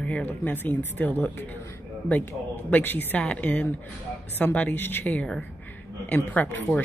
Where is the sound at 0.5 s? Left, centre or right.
Left.